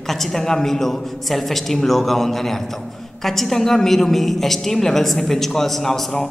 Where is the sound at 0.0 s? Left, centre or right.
Centre.